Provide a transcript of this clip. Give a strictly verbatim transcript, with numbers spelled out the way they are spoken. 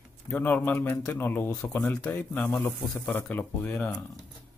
Yo normalmente no lo uso con el tape, nada más lo puse para que lo pudiera.